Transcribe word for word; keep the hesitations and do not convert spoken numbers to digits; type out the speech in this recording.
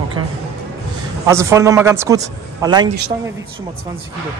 Okay. Also Freunde, nochmal ganz kurz. Allein die Stange wiegt schon mal zwanzig Kilo.